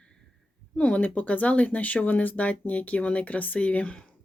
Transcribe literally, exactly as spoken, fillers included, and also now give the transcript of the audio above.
Ну, вони показали, на що вони здатні, які вони красиві.